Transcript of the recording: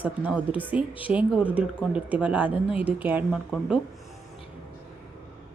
ಸೊಪ್ಪನ್ನ ಉದುರಿಸಿ, ಶೇಂಗಾ ಹುರಿದಿಟ್ಕೊಂಡಿರ್ತೀವಲ್ಲ, ಅದನ್ನು ಇದಕ್ಕೆ ಆ್ಯಡ್ ಮಾಡಿಕೊಂಡು.